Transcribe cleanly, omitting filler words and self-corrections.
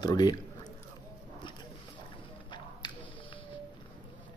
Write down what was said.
Altro che.